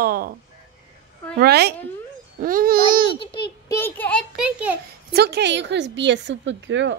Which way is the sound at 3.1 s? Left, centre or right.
Left.